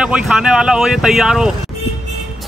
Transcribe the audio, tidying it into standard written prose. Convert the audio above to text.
कोई खाने वाला हो ये तैयार हो।